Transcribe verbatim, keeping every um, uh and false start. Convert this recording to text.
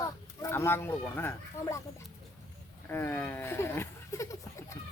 அம்மாவுக்கும் கொடுக்கணுமே. அஹ்.